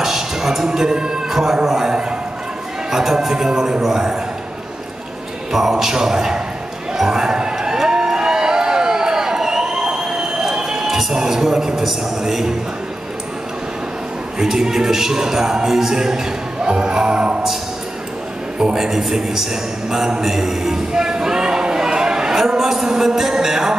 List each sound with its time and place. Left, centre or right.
0.0 s music: centre
1.3 s a man's voice: centre
2.9 s music: centre
5.5 s music: centre
6.9 s crowd: centre
10.5 s a man's voice: centre
14.4 s music: centre
18.8 s a sound: centre